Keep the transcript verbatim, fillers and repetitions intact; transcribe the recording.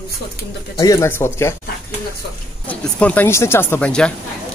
Słodkim do pieczenia. A jednak słodkie. Tak, jednak słodkim. Spontaniczne ciasto będzie.